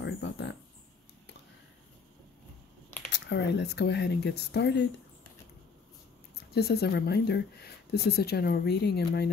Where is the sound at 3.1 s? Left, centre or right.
Left.